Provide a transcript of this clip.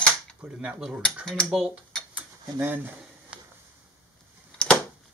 Put in that little retaining bolt, and then